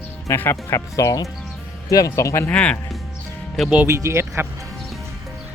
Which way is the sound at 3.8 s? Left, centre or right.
Right.